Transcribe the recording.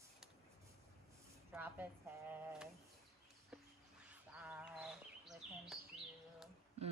Drop its head. Side, lick and chew.